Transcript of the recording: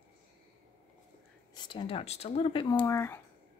Stand out just a little bit more.